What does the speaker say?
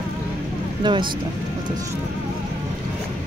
Давай сюда. Вот эту штуку.